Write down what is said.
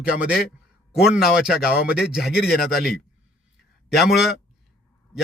तालुक्यामध्ये कोण नावाच्या गावामध्ये जहागीर देण्यात आली. त्यामुळं.